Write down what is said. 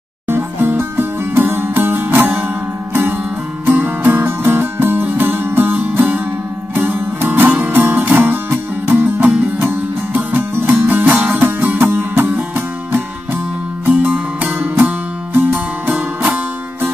(no speech)